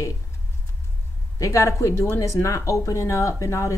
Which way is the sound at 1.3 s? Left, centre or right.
Left.